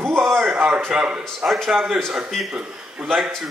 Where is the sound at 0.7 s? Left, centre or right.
Centre.